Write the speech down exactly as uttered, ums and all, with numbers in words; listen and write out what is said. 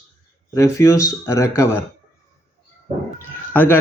Refuse, recover. அதுக்கு.